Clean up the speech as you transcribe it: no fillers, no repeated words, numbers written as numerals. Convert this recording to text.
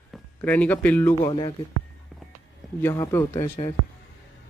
Granny का पिल्लू कौन है आखिर? यहाँ पे होता है शायद।